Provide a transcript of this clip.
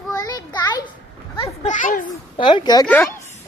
बोले गाइस, बस गाइस। क्या क्या?